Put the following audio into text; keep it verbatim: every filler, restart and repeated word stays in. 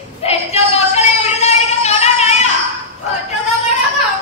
പെറ്റ മക്കളെ ഒരു നാഴിക കാണാനായ.